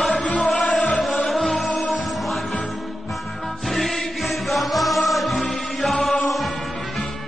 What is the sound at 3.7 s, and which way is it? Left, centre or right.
Music, centre.